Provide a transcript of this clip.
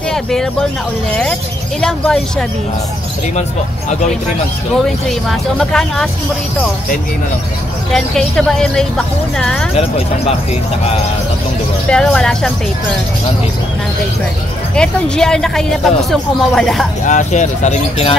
Available na ulit. Ilang buwan siya, Vince? 3 months po. Going 3 months. Going 3 months. O magkano asking mo rito? 10K na lang po. 10K. Ito ba ay may bakuna? Meron po isang vaccine saka tatlong deworm. Pero wala siyang paper. Non-paper. Non-paper. Etong GR na kanina pa gustong kumawala. Si Asher, isa rin.